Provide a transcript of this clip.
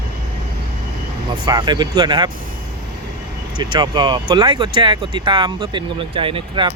มาฝากให้เพื่อนๆนะครับ ชื่นชอบก็กดไลค์กดแชร์กดติดตามเพื่อเป็นกำลังใจนะครับ